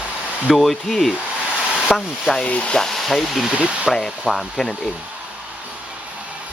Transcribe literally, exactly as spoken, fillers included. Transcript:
โดยที่ ตั้งใจจะใช้ดุลพินิจแปลความแค่นั้นเอง